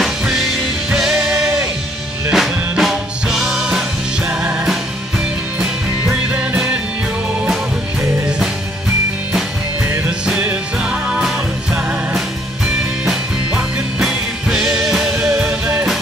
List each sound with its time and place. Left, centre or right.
0.0 s music: centre
5.6 s music: centre
10.4 s music: right
10.9 s music: centre
13.0 s music: centre